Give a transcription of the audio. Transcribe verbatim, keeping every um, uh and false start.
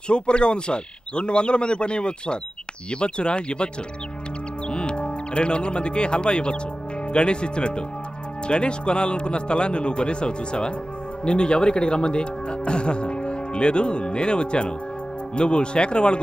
సూపర్గా ఉంది సార్. రెండు వందల మంది పని ఇవ్వచ్చు సార్. ఇవ్వచ్చురా, ఇవ్వచ్చు. రెండు వందల మందికి హల్వా ఇవ్వచ్చు, గణేష్ ఇచ్చినట్టు. గణేష్ కొనాలనుకున్న స్థలాన్ని నువ్వు కొనేసావు చూసావా? నిన్ను ఎవరిక్కడికి రమ్మంది? లేదు, నేనే వచ్చాను. నువ్వు శేఖర్ వాళ్ళ.